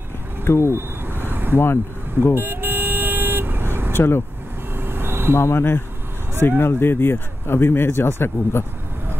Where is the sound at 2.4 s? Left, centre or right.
Right.